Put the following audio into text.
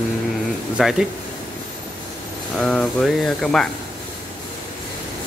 Giải thích với các bạn.